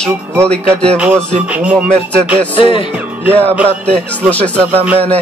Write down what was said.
Voli kad je vozim u mom Mercedesu. Yeah, brate, slušaj sada mene.